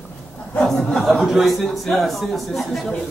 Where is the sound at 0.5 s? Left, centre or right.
Centre.